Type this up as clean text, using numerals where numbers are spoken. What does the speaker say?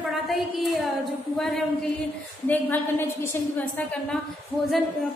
पढ़ा था कि जो पुअर है उनके लिए देखभाल करना, एजुकेशन की व्यवस्था करना, भोजन।